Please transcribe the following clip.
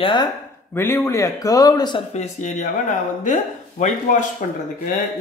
வெளியுடைய curved surface ஏரியாவை நான் வந்து ஒயிட் வாஷ் பண்ணுறதுக்கு.